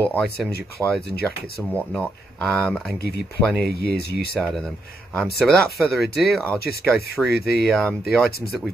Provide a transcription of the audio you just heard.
Items, your clothes and jackets and whatnot, and give you plenty of years use out of them. So without further ado, I'll just go through the items that we've